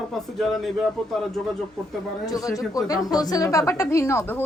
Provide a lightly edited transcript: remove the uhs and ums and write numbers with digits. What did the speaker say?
পাশে যারা নেবে আপু, তারা যোগাযোগ করতে পারে। যোগাযোগ করবেন। হোলসেলের ব্যাপারটা ভিন্ন হবে।